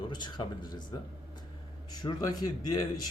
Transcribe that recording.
Doğru çıkabiliriz de. Şuradaki diğer.